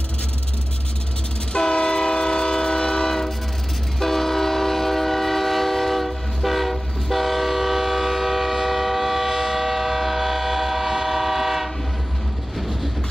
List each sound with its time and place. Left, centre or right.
1.6 s train: left; by 11.7 s centre
12.5 s vehicle: centre